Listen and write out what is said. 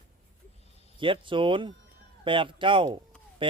70 89